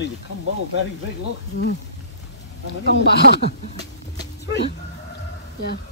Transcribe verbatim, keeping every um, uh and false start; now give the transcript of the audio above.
The combo very big, look. Ừ. How many? Con bò. Three. Yeah.